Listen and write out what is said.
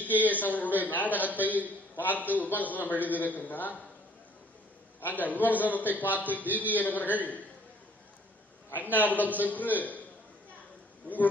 KS அவர்களுடைய நாடகத்தை பார்த்து விமர்சனம் எழுதியிருக்கின்றார். அந்த விமர்சனத்தை பார்த்து DVN அவர்கள் அண்ணாவிடம் சென்று உங்களுடைய